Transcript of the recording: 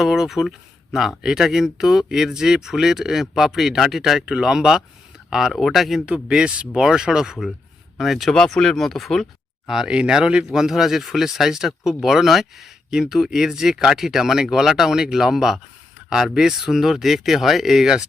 বড় ফুল না, এটা কিন্তু এর যে ফুলের পাপড়ি ডাঁটিটা একটু লম্বা, আর ওটা কিন্তু বেশ বড় সড়ো ফুল, মানে জবা ফুলের মতো ফুল। আর এই ন্যারোলিফ গন্ধরাজের ফুলের সাইজটা খুব বড় নয়, কিন্তু এর যে কাঠিটা মানে গলাটা অনেক লম্বা আর বেশ সুন্দর দেখতে হয় এই গাছ।